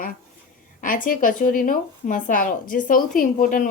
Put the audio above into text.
આ છે કચોરીનો મસાલો, જે સૌથી ઇમ્પોર્ટન્ટ.